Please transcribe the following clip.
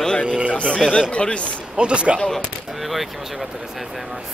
すげえ、だいぶ軽いっす。本当ですか？すごい気持ちよかったです。ありがとうございます。